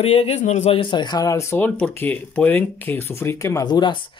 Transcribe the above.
Riegues, no los vayas a dejar al sol porque pueden sufrir quemaduras.